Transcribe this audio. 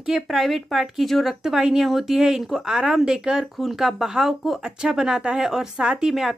के private part की जो रक्तवाहिनियाँ होती है इनको आराम देकर खून का बहाव को अच्छा बनाता है और साथ ही में।